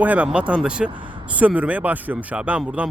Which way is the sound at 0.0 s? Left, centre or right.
Right.